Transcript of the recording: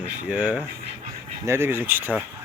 Ya. Nerede bizim çita?